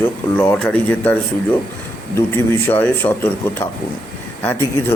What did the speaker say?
Lottery জেতার সুযোগ, দুটি বিষয়ে সতর্ক থাকুন। হ্যাঁ, ঠিকই।